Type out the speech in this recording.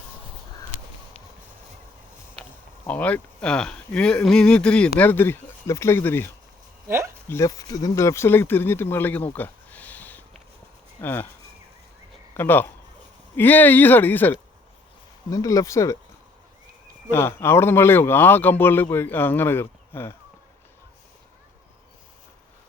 Alright. ആ, ഇനി നീ തിരി, നേരെ തിരി, ലെഫ്റ്റിലേക്ക് തിരി. ലെഫ്റ്റ്, നിന്റെ ലെഫ്റ്റ് സൈഡിലേക്ക് തിരിഞ്ഞിട്ട് മുകളിലേക്ക് നോക്കുക. ആ, കണ്ടോ? ഈ സൈഡ്, ഈ സൈഡ്, നിന്റെ ലെഫ്റ്റ് സൈഡ്. ആ, അവിടെ നിന്ന് മുകളിലേക്ക് നോക്കുക. ആ കമ്പുകളിൽ പോയി, ആ, അങ്ങനെ കയറി. ആ.